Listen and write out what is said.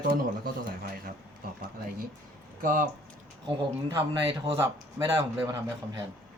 ตัว node แล้วก็ตัวสายไฟครับ ต่อปลั๊กอะไรอย่างนี้ ก็ของผมทำในโทรศัพท์ไม่ได้ผมเลยมาทำในคอมแทน